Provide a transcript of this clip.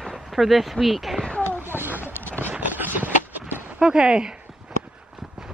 for this week. Okay.